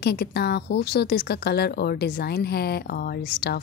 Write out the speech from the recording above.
देखें कितना खूबसूरत इसका कलर और डिज़ाइन है और स्टफ़।